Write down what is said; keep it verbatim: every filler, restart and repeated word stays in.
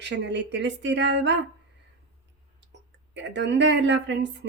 ಸೆಕ್ಷನಲ್ಲಿ ತಿಳಿಸ್ತೀರಾ ಅಲ್ವಾ? ಅದೊಂದೇ ಅಲ್ಲ ಫ್ರೆಂಡ್ಸ್.